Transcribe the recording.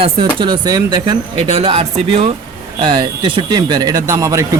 আছে হচ্ছিল সেম দেখেন, এটা হলো আরসিবিও 63 এম্পিয়ার, এটার দাম আবার একটু।